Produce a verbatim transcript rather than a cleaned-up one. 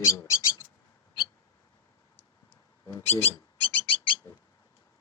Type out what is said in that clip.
এইভাবে। ওকে।